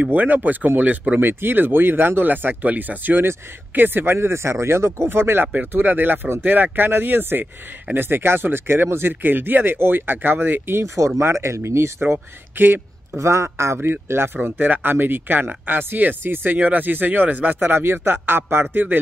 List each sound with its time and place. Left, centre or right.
0.0 s speech: right
11.1 s speech: right
13.2 s speech: right
13.7 s speech: right